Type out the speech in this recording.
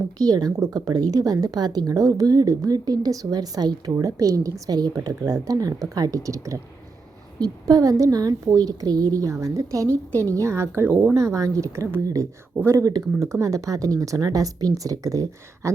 முக்கிய இடம் கொடுக்கப்படுது. இது வந்து பார்த்திங்கன்னா ஒரு வீட்டின் சுவர் சைட்டோட பெயிண்டிங்ஸ் வரையப்பட்டிருக்கிறது தான் நான் இப்போ காட்டிச்சிருக்கிறேன். இப்போ வந்து நான் போயிருக்கிற ஏரியா வந்து தனித்தனியாக ஆட்கள் ஓனாக வாங்கியிருக்கிற வீடு. ஒவ்வொரு வீட்டுக்கு முன்னுக்கும் அதை பார்த்து நீங்கள் சொன்னால் டஸ்ட்பின்ஸ் இருக்குது.